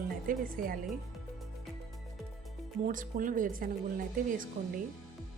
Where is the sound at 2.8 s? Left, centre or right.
Right.